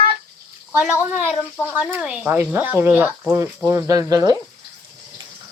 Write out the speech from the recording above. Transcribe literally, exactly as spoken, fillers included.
Kala ko meron pang ano eh. Kain na, puro, puro, puro daldalo eh.